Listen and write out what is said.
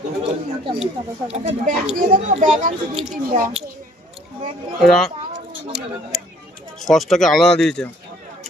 Bag দিয়ে দেবো, bag আনছি দুই তিনটা। এরা সসটাকে আলাদা দিয়েছে।